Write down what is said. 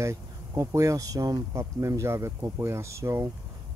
Konpreyansyon m p ap menm jan avèk konpreyansyon w.